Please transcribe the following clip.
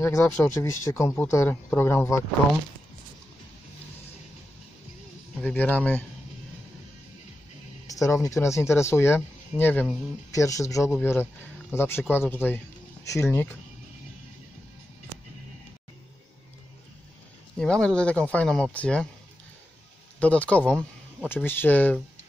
Jak zawsze oczywiście komputer, program Wacom. Wybieramy sterownik, który nas interesuje. Nie wiem, pierwszy z brzegu biorę dla przykładu tutaj silnik. I mamy tutaj taką fajną opcję dodatkową. Oczywiście.